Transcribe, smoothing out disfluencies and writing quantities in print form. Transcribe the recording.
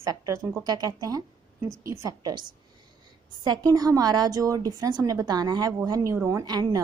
Effectors, उनको क्या कहते हैं? इफेक्टर्स। सेकंड हमारा जो डिफरेंस हमने बताना है वो है न्यूरॉन एंड।